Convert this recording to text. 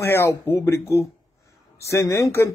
real público, sem nenhum